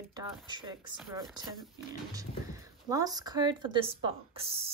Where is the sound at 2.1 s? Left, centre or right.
Centre.